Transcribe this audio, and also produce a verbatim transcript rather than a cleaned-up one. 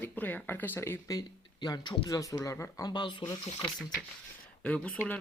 Buraya arkadaşlar, Eyüp Bey, yani çok güzel sorular var ama bazı sorular çok kasıntı. Ee, bu sorular